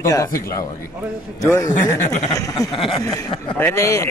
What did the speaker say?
Todo ciclado aquí.